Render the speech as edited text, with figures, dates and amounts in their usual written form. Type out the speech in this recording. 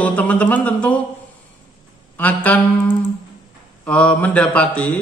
Teman-teman tentu akan mendapati